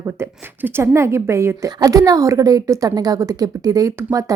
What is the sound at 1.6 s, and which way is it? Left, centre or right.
A woman's voice, right.